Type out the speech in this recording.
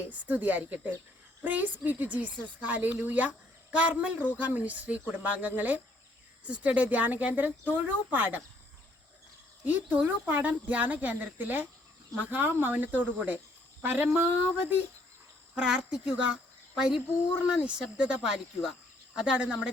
സ്തുതിയായിരിക്കട്ടെ. Praise be to Jesus. Hallelujah. Carmel Ruha ministry കുടുംബാംഗങ്ങളെ, സിസ്റ്ററുടെ ധ്യാന കേന്ദ്രം തൊഴുപാടം. ഈ തൊഴുപാടം ധ്യാന കേന്ദ്രത്തിലെ മഹാമൗനത്തോടുകൂടെ പരമാവധി പ്രാർത്ഥിക്കുക, പരിപൂർണ നിശബ്ദത പാലിക്കുക. അതാണ് നമ്മുടെ